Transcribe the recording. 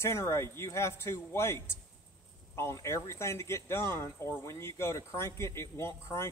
Tenere, you have to wait on everything to get done, or when you go to crank it, it won't crank.